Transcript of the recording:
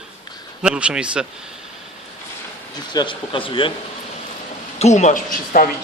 Na grubsze miejsce. Widzisz, co ja ci pokazuję? Tu masz przystawić.